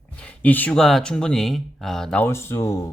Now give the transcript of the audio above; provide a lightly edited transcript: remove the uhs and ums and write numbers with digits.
이슈가 충분히 나올 수